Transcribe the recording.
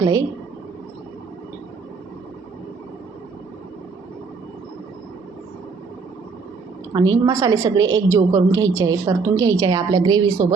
आणि मसाले सगळे एकजीव करून घ्यायचे आहे, परतून घ्यायचे आहे आपल्या ग्रेव्हीसोबत.